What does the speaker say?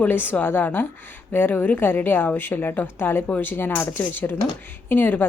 സ്വാദാണ്. വേറെ ഒരു കറിയുടെ ആവശ്യമില്ല കേട്ടോ. താളിപ്പ് ഒഴിച്ച് ഞാൻ അടച്ചു വെച്ചിരുന്നു. ഇനി ഒരു